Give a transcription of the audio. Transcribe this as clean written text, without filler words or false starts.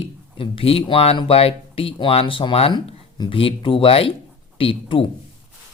V1 by T1 সমান V2 by T2।